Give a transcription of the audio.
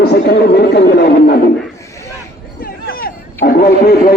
సెకండ్లు వెనుకంజలో ఉన్నది. అటువైపు ఇటువైపు.